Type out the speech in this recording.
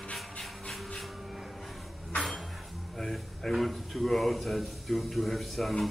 I wanted to go outside to have some.